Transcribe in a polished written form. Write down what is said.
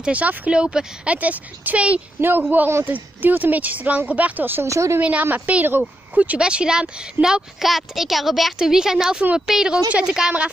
Het is afgelopen. Het is 2-0 geworden, want het duurt een beetje te lang. Roberto was sowieso de winnaar, maar Pedro, goed je best gedaan. Nou gaat ik en Roberto. Wie gaat nou filmen? Pedro, ik zet de camera.